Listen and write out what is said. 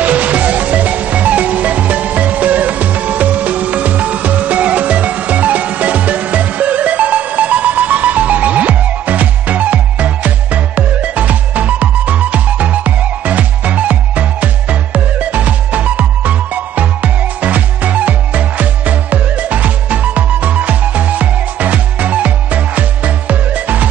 (no speech)